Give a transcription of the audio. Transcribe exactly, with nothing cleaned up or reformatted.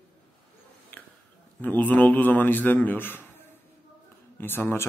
Uzun olduğu zaman izlenmiyor. İnsanlar.